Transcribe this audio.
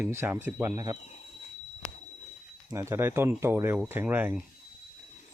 ถึง30 วันนะครับ จะได้ต้นโตเร็วแข็งแรง